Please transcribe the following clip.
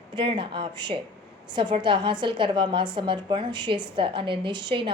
પ્રેરણા આપશે. સફળતા હાંસલ કરવામાં સમર્પણ, શિસ્ત અને નિશ્ચયના.